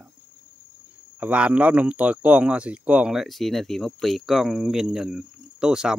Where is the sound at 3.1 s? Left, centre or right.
Centre.